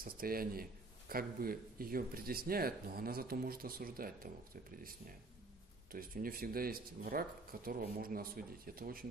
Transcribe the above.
Состоянии, как бы ее притесняют, но она зато может осуждать того, кто ее притесняет. То есть у нее всегда есть враг, которого можно осудить. Это очень